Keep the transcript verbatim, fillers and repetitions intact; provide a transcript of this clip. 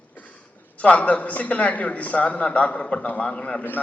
So அந்த physical activity சார்ந்து நான் டாக்டர் பட்டம் வாங்கினேன் அப்படின்னா.